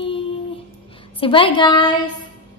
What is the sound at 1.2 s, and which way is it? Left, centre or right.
Speech, centre.